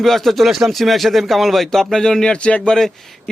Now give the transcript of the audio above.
ব্যবস্থা চলে আসলাম সিমাইয়ের সাথে আমি কামাল ভাই। তো আপনার জন্য নিয়ে আসছি একবারে।